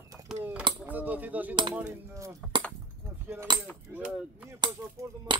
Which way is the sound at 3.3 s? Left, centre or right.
Centre.